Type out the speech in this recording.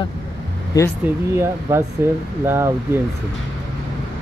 Este día va a ser la audiencia.